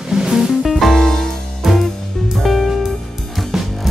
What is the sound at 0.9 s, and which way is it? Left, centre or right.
Music, centre.